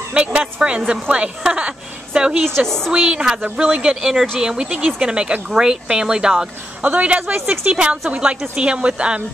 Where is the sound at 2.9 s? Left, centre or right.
Centre.